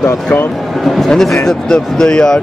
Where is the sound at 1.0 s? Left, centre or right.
Centre.